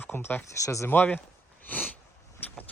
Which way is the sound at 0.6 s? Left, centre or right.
Left.